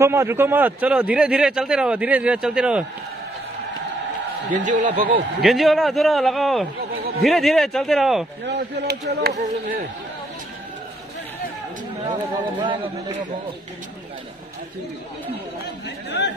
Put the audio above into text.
रुको मत, रुको मत, चलो धीरे धीरे चलते रहो, धीरे धीरे चलते रहो। गेंजी वाला भगाओ, गेंजी वाला थोड़ा लगाओ, धीरे धीरे चलते रहो। चलो, चलो, चलो। प्रॉब्लम है।